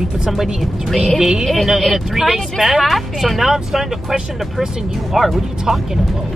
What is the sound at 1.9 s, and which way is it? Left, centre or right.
Speech, centre.